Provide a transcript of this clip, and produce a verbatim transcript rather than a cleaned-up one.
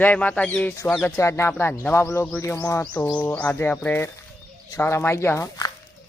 જય માતાજી, સ્વાગત છે આજના આપણા નવા બ્લોગ વિડીયોમાં. તો આજે આપણે શાળામાં આવી ગયા. હા.